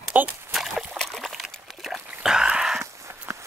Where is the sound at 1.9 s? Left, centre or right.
Centre.